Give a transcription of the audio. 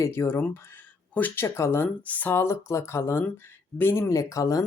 Ediyorum. Hoşça kalın, sağlıkla kalın, benimle kalın.